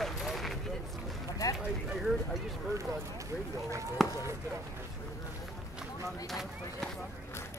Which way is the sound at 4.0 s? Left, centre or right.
Centre.